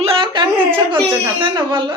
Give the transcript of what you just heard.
আর কাটতে ইচ্ছা করছে না, তাই না বলো?